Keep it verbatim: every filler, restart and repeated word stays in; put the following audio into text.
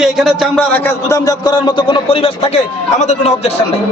এখানে চামড়া রাখা, গুদামজাত করার মতো কোনো পরিবেশ থাকে, আমাদের কোনো অবজেকশন নেই।